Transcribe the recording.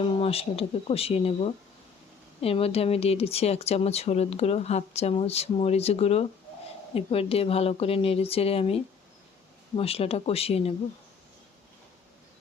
মশলাটাকে কষিয়ে নেব। এর মধ্যে আমি দিয়ে দিচ্ছি 1 চামচ হলুদ গুঁড়ো, হাফ চামচ মরিচ গুঁড়ো। এরপর দিয়ে ভালো করে নেড়ে চেড়ে আমি মশলাটা কষিয়ে নেব।